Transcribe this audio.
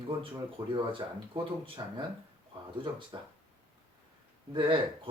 빈곤층을 고려하지 않고 통치하면 과두정치다. 근데